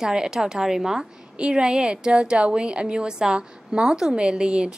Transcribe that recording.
ထားတဲ့အထောက်အထားတွေမှာ အီရန်ရဲ့ Delta Wing အမျိုးအစားမောင်းသူမဲ့လေယာဉ်